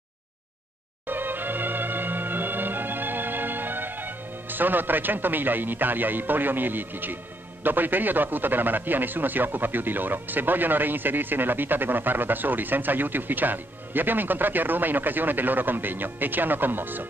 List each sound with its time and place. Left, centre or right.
1.0 s music: right
7.6 s speech: right